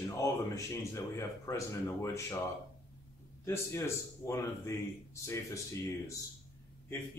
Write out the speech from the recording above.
In all the machines that we have present in the woodshop, this is one of the safest to use. If